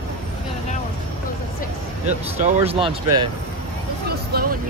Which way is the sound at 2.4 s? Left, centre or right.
Centre.